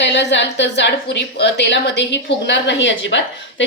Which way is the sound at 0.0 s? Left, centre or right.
Left.